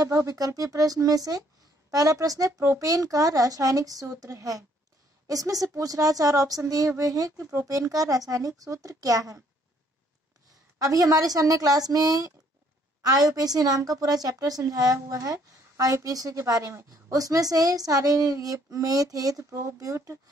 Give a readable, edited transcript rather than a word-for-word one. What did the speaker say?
बहुविकल्पीय प्रश्न में से पहला प्रश्न है, प्रोपेन का रासायनिक सूत्र है। इसमें से पूछ रहा है, चार ऑप्शन दिए हुए हैं कि प्रोपेन का रासायनिक सूत्र क्या है। अभी हमारे सर ने क्लास में IUPAC नाम का पूरा चैप्टर समझाया हुआ है IUPAC के बारे में। उसमें से सारे ये मेथ, एथ, प्रो, ब्यूट।